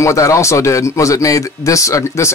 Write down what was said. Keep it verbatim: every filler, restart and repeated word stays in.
What that also did was it made this, uh, this